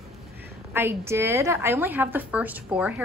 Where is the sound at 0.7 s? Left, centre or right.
Centre.